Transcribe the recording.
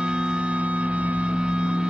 (no speech)